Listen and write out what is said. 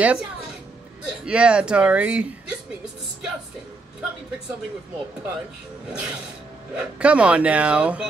Yep. Yeah, Atari. This meme is disgusting. Can't we pick something with more punch? Come on now.